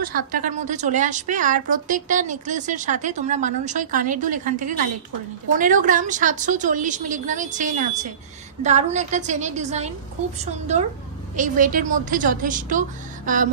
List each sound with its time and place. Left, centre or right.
0.0 s a woman's voice: centre